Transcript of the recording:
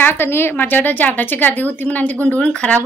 कनी माझ्याकडे जादाची गादी होती म्हणून ती गुंडळून खराब.